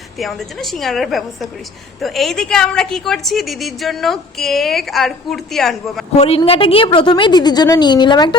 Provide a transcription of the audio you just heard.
তুই আমাদের জন্য সিঙ্গারার ব্যবস্থা করিস। তো এইদিকে আমরা কি করছি, দিদির জন্য কেক আর কুর্তি আনবো। হরিণঘাটে গিয়ে প্রথমেই দিদির জন্য নিয়ে নিলাম একটা